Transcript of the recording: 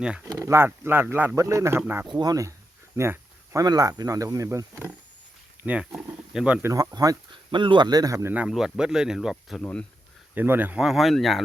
เนี่ยลาดลาดลาดเบิดเลยนะครับหนาคูเขานี่เนี่ยห้อยมันลาดพี่น้องเดี๋ยวผมไปเบิ่ง เนี่ยเห็นบ่เป็นห้อยมันลวดเลยนะครับเนี่ยน้ำลวดเบิดเลยเนี่ยรวบถนน เห็นบ่เนี่ยห้อยหญ้า